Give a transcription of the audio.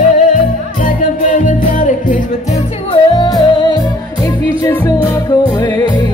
Like a bird without a cage, but down to earth. If you just walk away.